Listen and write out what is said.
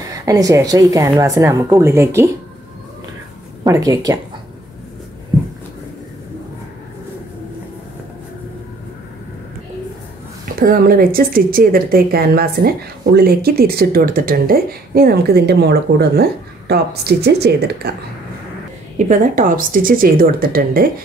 അതിനുശേഷം ഈ ക്യാൻവാസിനെ നമുക്ക് ഉള്ളിലേക്ക് മടക്കി വയ്ക്കാം. ഇപ്പോൾ നമ്മൾ വെച്ച് സ്റ്റിച്ച് ചെയ്തെടുത്ത ഈ ക്യാൻവാസിന് ഉള്ളിലേക്ക് തിരിച്ചിട്ട് കൊടുത്തിട്ടുണ്ട്. ഇനി നമുക്കിതിന്റെ മുകളിൽ കൂടെ ഒന്ന് ടോപ്പ് സ്റ്റിച്ച് ചെയ്തെടുക്കാം. ഇപ്പോൾ അത് ടോപ്പ് സ്റ്റിച്ച് ചെയ്ത് കൊടുത്തിട്ടുണ്ട്.